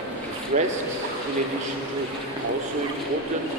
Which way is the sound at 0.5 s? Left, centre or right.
Right.